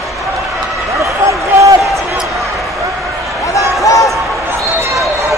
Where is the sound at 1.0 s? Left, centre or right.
Right.